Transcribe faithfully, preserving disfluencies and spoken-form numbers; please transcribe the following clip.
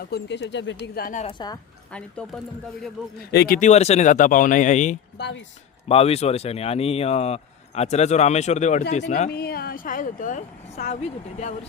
कुणकेश्वरच्या भेटीक जाणार असा आणि तो पण तुमका व्हिडिओ बघ. ए, किती वर्षांनी जाता पाहुणा आई? बावीस. बावीस वर्षांनी. आणि अं, आचऱ्याचो रामेश्वर देव अडतीस ना? मी अं, शाळेत होतोय, सहावीत होते त्या वर्षी.